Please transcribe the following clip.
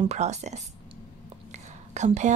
Process. Compare.